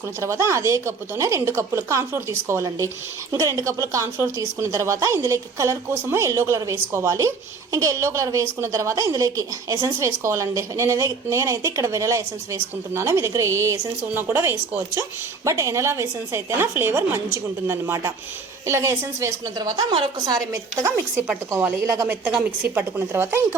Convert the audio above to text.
తర్వాత అదే కప్పుతోనే 2 కప్పులు కార్న్ఫ్లోర్ తీసుకోవాలండి. ఇంకా 2 కప్పులు కార్న్ఫ్లోర్ తీసుకున్న తర్వాత ఇందులోకి కలర్ కోసము ఎల్లో కలర్ వేసుకోవాలి. ఇంకా ఎల్లో కలర్ వేసుకున్న తర్వాత ఇందులోకి ఎసెన్స్ వేసుకోవాలండి. నేనైతే ఇక్కడ వెనిలా ఎసెన్స్ వేసుకుంటున్నాను. మీ దగ్గర ఏ ఎసెన్స్ ఉన్నా కూడా వేసుకోవచ్చు. But vanilla essence అయితేనే ఫ్లేవర్ మంచిగా ఉంటుందన్నమాట. ఇలాగ ఎసెన్స్ వేసుకున్న తర్వాత మరొకసారి మెత్తగా మిక్సీ పట్టుకోవాలి. ఇలాగ మెత్తగా మిక్సీ పట్టుకున్న తర్వాత ఇంకా